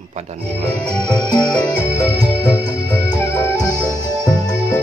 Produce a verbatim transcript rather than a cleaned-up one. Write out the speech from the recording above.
empat dan lima.